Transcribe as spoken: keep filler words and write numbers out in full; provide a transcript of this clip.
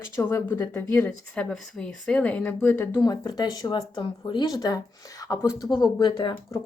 Якщо ви будете вірити в себе, в свої сили і не будете думати про те, що вас там вгорі жде, а поступово будете крок.